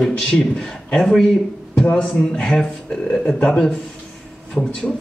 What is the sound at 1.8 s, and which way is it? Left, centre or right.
Speech, left.